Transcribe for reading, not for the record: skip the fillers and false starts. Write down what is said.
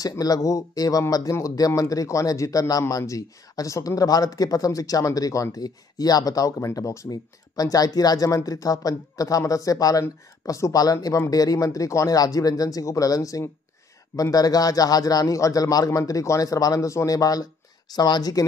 लघु एवं मध्यम उद्यम मंत्री कौन है? जीतन राम मांझी। अच्छा, स्वतंत्र भारत के प्रथम शिक्षा मंत्री कौन थे, ये आप बताओ कमेंट बॉक्स में। पंचायती राज्य मंत्री तथा मत्स्य पालन, पशुपालन एवं डेयरी मंत्री कौन है? राजीव रंजन सिंह उप ललन सिंह। बंदरगाह, जहाजरानी और जलमार्ग मंत्री कौन है? सर्बानंद सोनोवाल। सामाजिक।